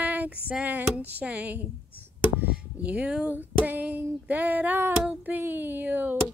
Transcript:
Rags and chains. You think that I'll be